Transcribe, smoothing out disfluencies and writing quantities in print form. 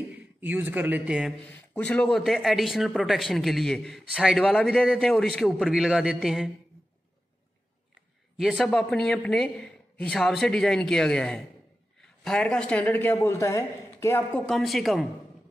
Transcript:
Use कर लेते हैं। कुछ लोग होते हैं एडिशनल प्रोटेक्शन के लिए साइड वाला भी दे देते हैं और इसके ऊपर भी लगा देते हैं। ये सब अपनी अपने हिसाब से डिजाइन किया गया है। फायर का स्टैंडर्ड क्या बोलता है कि आपको कम से कम